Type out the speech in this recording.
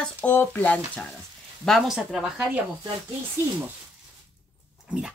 O planchadas. Vamos a trabajar y a mostrar qué hicimos. Mira.